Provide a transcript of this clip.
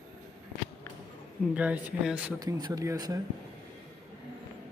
Guys, এয়া shooting চলি আছে।